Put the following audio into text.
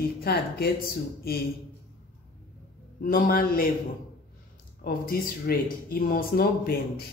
The card gets to a normal level of this red. It must not bend.